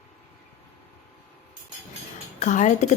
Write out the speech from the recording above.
காரத்துக்கு.